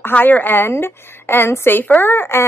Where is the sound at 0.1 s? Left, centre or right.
Left.